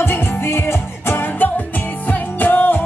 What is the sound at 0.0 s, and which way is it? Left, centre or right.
Music, left.